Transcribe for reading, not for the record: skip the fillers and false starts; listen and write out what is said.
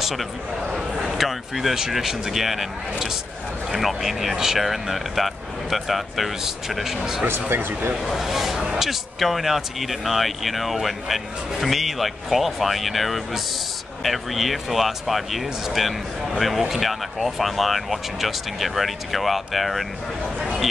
Sort of going through those traditions again and just him not being here to share in those traditions. What are some things you do? Just going out to eat at night, you know, and for me, like qualifying, you know, it was every year for the last 5 years, I've been walking down that qualifying line, watching Justin get ready to go out there and,